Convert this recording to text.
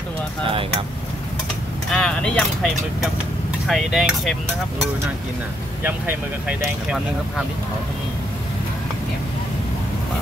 ตัวครับ ใช่ครับ อันนี้ยำไข่หมึกกับไข่แดงเค็มนะครับ เออน่ากินอ่ะ ยำไข่หมึกกับไข่แดงเค็ม ภาพนิ่งครับภาพนี้ขอภาพนิ่ง